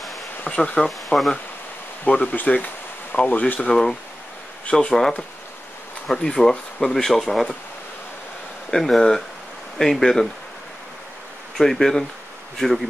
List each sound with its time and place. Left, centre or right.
0.5 s speech: left
0.8 s speech: centre
2.0 s speech: left
4.6 s speech: centre
6.8 s speech: centre
8.6 s speech: centre
11.5 s speech: centre